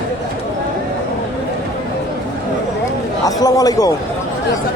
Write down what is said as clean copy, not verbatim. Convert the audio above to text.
আসসালামু আলাইকুম।